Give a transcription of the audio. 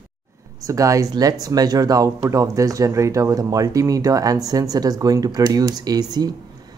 So guys, let's measure the output of this generator with a multimeter, and since it is going to produce AC,